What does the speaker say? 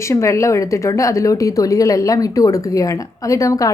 വെള്ളം എടുത്തിട്ടുണ്ട്. അതിലോട്ട് ഈ തൊലികളെല്ലാം ഇട്ട് കൊടുക്കുകയാണ്. എന്നിട്ട് നമുക്ക്